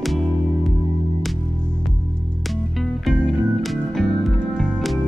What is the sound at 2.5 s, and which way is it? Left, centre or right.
Music, centre.